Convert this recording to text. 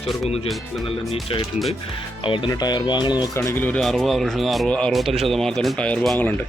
വർക്കൊന്നും ചെയ്തിട്ടില്ല, നല്ല നീറ്റായിട്ടുണ്ട്. അതുപോലെ തന്നെ ടയർ ഭാഗങ്ങൾ നോക്കുകയാണെങ്കിൽ ഒരു 60 65 ശതമാനത്തോളം ടയർ ഭാഗങ്ങളുണ്ട്.